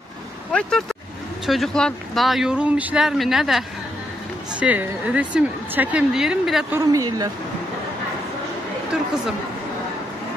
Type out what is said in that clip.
Oy dur. Çocuklar daha yorulmuşlar mı ne de şey resim çekim diyelim bile durmuyorlar. Dur kızım.